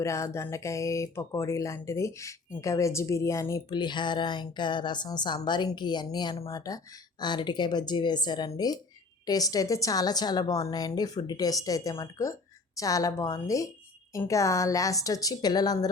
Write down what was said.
దొండకాయ పకోడీ లాంటిది, ఇంకా వెజ్ బిర్యానీ, పులిహార, ఇంకా రసం, సాంబార్, ఇంక ఇవన్నీ అనమాట. అరటికాయ బజ్జీ వేశారండి. టేస్ట్ అయితే చాలా చాలా బాగున్నాయండి. ఫుడ్ టేస్ట్ అయితే మటుకు చాలా బాగుంది. ఇంకా లాస్ట్ వచ్చి పిల్లలందరూ.